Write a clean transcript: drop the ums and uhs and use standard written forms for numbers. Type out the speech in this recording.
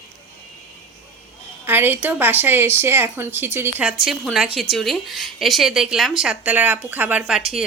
আর এই তো বাসায় এসে এখন খিচুড়ি খাচ্ছি, ভুনা খিচুড়ি। এসে দেখলাম সাততলার আপু খাবার পাঠিয়ে।